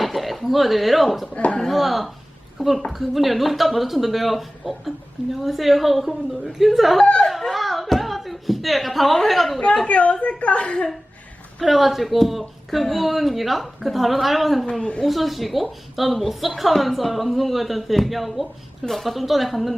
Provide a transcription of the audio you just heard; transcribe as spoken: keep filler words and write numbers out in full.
이제 방송에 내려가고 있었거든. 응. 하다가 그분 그분이랑 눈이 딱 마주쳤는데 내가 어 안- 안녕하세요 하고 그분도 이렇게 인사하는 거야. 그래가지고 내가 약간 당황해가지고 약간 그렇게 어색한. 그래가지고 그분이랑 그 다른 알바생 분은 웃으시고 나는 머쓱하면서 방송국애들한테 얘기하고 그래서 아까 좀 전에 갔는데.